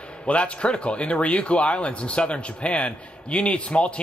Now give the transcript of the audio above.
Well, that's critical. In the Ryukyu Islands in southern Japan, you need small teams.